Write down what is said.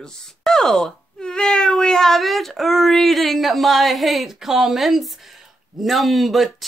So, there we have it, reading my hate comments. Number